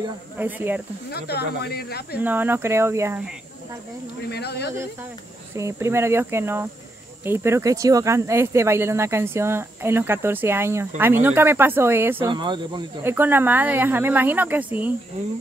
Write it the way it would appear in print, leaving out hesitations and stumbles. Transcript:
Es cierto. No te vas a morir rápido. No, no creo, vieja. Tal vez no. Primero Dios sabe. Sí, primero Dios que no. Ey, pero qué chivo bailar una canción en los 14 años. A mí nunca me pasó eso. Con la madre, bonito. Es con la madre, ajá, me imagino que sí.